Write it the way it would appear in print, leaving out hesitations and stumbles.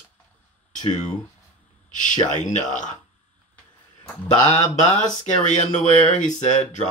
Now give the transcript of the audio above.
to China. Bye-bye, scary underwear, he said,